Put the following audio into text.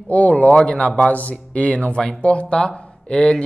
Ou log na base E não vai importar, L.